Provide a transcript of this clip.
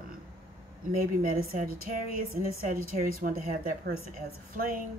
Maybe met a Sagittarius, and this Sagittarius wanted to have that person as a flame.